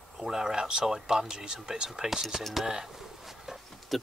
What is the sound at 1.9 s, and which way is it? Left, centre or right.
Speech, centre.